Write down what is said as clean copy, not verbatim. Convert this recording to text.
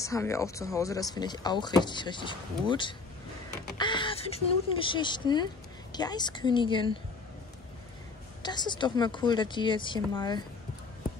Das haben wir auch zu Hause. Das finde ich auch richtig, richtig gut. Ah, 5 Minuten Geschichten. Die Eiskönigin. Das ist doch mal cool, dass die jetzt hier mal...